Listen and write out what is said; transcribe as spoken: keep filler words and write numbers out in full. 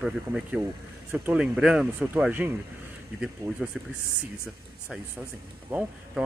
Para ver como é que eu, se eu tô lembrando, se eu tô agindo. E depois você precisa sair sozinho, tá bom? Então.